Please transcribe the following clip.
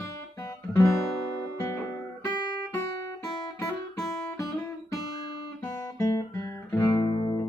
(no speech)